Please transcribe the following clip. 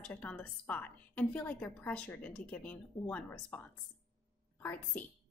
On the spot and feel like they're pressured into giving one response. Part C.